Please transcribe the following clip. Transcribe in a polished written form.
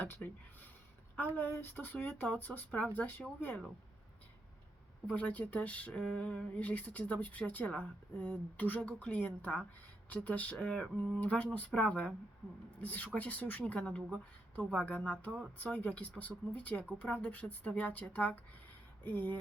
Inaczej. Ale stosuję to, co sprawdza się u wielu. Uważajcie też, jeżeli chcecie zdobyć przyjaciela, dużego klienta, czy też ważną sprawę, szukacie sojusznika na długo, to uwaga na to, co i w jaki sposób mówicie, jaką prawdę przedstawiacie, tak? I